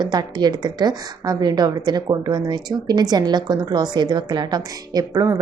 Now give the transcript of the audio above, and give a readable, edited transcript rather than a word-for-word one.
തട്ടിയെടുത്തിട്ട് വീണ്ടും അവിടെ തന്നെ കൊണ്ടുവന്ന് വെച്ചു. പിന്നെ ജനലൊക്കെ ഒന്ന് ക്ലോസ് ചെയ്ത് വെക്കലാട്ടോ. എപ്പോഴും.